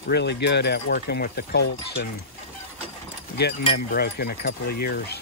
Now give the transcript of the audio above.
Really good at working with the colts and getting them broken a couple of years.